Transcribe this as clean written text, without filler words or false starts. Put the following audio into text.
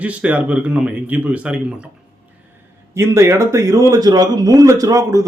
Register யார் பேருக்குன்னு நம்ம எங்கேயும் போய் விசாரிக்க மாட்டோம். இந்த இடத்த 20 லட்ச ரூபாய்க்கு 3 லட்ச ரூபா கொடுக்குது.